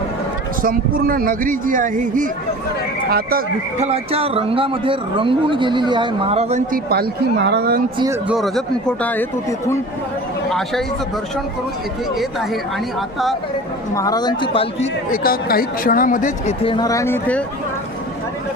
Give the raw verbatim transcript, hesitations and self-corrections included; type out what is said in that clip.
संपूर्ण नगरी जी आहे ही आता विठ्ठलाच्या रंगामध्ये रंगून गेलेली आहे. महाराजांची पालखी, महाराजांची जो रजत मुखवटा आहे तो तिथून आशाईचं दर्शन करून येथे येत आहे आणि आता महाराजांची पालखी एका काही क्षणामध्येच येथे येणार आहे आणि इथे.